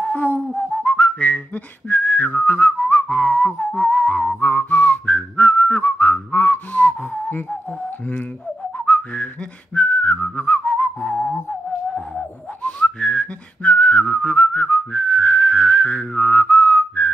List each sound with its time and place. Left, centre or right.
0.0 s a sound: left
0.5 s whistling: centre
0.8 s whistling: left
6.3 s whistling: left
8.7 s whistling: left
12.6 s whistling: left